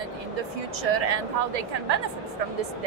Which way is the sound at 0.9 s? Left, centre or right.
Right.